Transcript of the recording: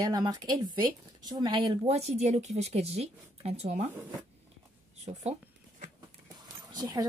La marque LV. شوفوا معايا ال boîte ديالو كيفاش كتجي، هانتوما شوفوا شي حاجة.